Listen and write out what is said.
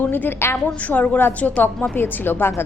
দুর্নীতির এমন স্বর্গরাজ্য তকমা পেয়েছিল বাংলাদেশ।